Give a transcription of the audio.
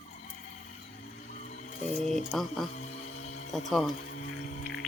เอา ตาทอง